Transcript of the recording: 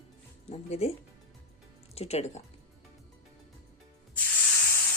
നമുക്കിത് ചുട്ടെടുക്കാം.